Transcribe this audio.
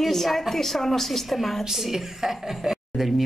Gli insetti sono sistemati. Sì. Del mio.